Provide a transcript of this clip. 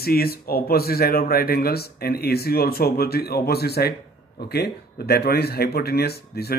Is opposite side of right angles and AC is also opposite side. Okay, so that one is hypotenuse, this one.